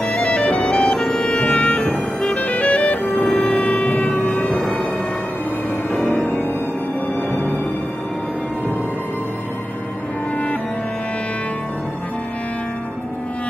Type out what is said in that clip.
(no speech)